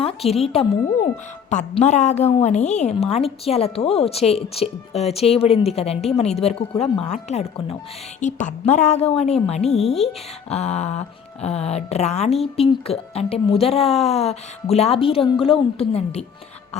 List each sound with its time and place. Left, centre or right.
0.0 s a woman's voice: centre